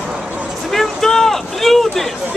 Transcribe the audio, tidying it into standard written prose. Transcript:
З мента в люди!